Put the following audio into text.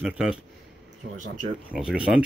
Sniff test. Smells like Sun Chip. Smells like a Sun.